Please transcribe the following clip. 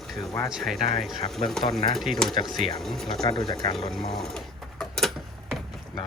ถือว่าใช้ได้ครับ เบื้องต้นนะที่ดูจากเสียงแล้วก็ดูจากการล้นหม้อ